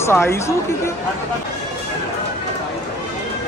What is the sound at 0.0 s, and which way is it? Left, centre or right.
Speech, centre.